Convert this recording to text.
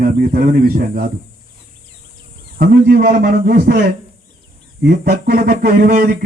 మీకు తెలియని విషయం కాదు. అందుంచి ఇవాళ మనం చూస్తే ఈ తక్కువ తక్కువ 25.